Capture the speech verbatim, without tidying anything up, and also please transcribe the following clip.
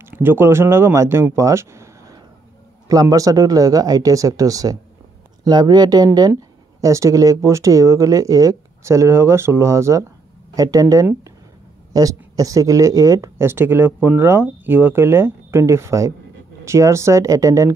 जो क्वालिफिकेशन लगेगा माध्यमिक पास, प्लम्बर सर्टिफिकेट लगेगा I T I sector से। Library attendant S T के लिए एक पोस्ट है, यू के लिए एक, सैलरी होगा सोलह हज़ार। Attendant S S C के लिए eight, S T के लिए पंद्रह, यू के लिए twenty five. Chair side attendant.